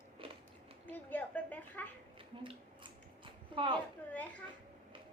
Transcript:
กินเยอะไปไหมคะ ข้าว เยอะไปไหมคะ